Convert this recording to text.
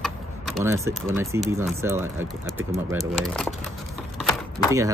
When I see these on sale, I pick them up right away. I think I have.